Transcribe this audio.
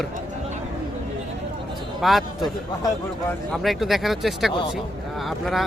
72। আমরা একটু দেখানোর চেষ্টা করছি, আপনারা।